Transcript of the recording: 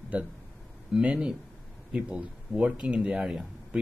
That many people working in the area.